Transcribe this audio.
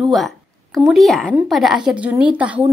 Kemudian, pada akhir Juni tahun